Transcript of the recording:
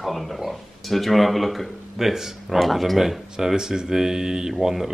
Colander one. So do you want to have a look at this rather than me? So this is the one that